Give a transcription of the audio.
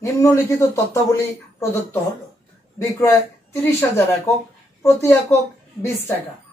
নিম্নলিখিত তথ্যাবলী প্রদত্ত হলো। বিক্রয় 30,000 একক, প্রতি একক 20 টাকা।